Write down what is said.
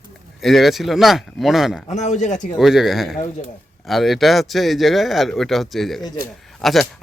এই জায়গায় ছিল না মনে হয় না। না, ওই জায়গা ঠিক আছে। ওই জায়গায়, হ্যাঁ। হ্যাঁ, ওই জায়গায়। আর এটা হচ্ছে এই জায়গায়, আর ওইটা হচ্ছে এই জায়গায়। এই জায়গায়। আচ্ছা।